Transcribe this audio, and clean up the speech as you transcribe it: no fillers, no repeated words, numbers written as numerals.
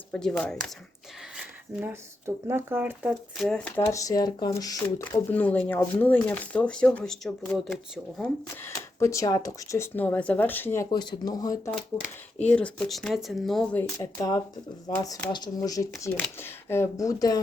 Сподіваються. Наступна карта — це старший аркан Шут. Обнулення. Обнулення всього, що було до цього. Початок, щось нове, завершення якогось одного етапу, і розпочнеться новий етап у вас в вашому житті. Буде.